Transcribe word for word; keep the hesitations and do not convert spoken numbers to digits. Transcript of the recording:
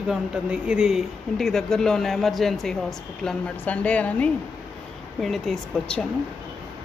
ఉంటుంది. ఇది ఇంటికి దగ్గరలో ఉన్న ఎమర్జెన్సీ హాస్పిటల్ అనమాట. సండే అని వీడిని తీసుకొచ్చాను.